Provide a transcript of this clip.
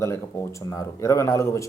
పొందలేకపోతున్నారు. 24వ.